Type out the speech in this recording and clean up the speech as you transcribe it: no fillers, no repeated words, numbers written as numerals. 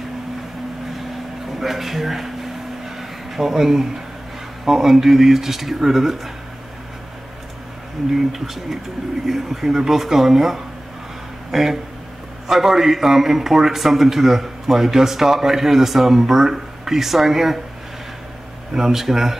Come back here. I'll undo these just to get rid of it. Undo, looks like I need to undo it again. Okay, they're both gone now. And I've already imported something to my desktop right here, this bird peace sign here. And I'm just gonna